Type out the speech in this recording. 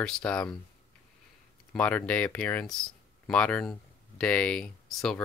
First modern day appearance, modern day silver.